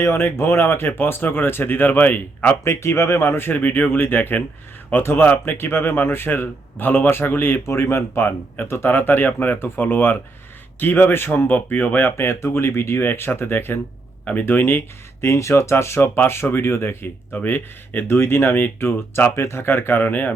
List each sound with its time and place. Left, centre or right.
0.0 s a man's voice: left
2.6 s a man's voice: left
15.2 s speech: left